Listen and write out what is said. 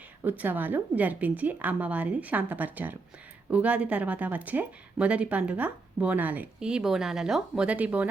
ఉత్సవాలు జరిపించి అమ్మవారిని శాంతపరిచారు. ఉగాది తర్వాత వచ్చే మొదటి పండుగ బోనాలే. ఈ బోనాలలో మొదటి బోనం.